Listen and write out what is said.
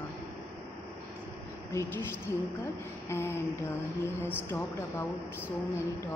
British thinker, and he has talked about so many.